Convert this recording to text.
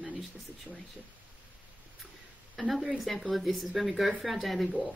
Manage the situation. Another example of this is when we go for our daily walk.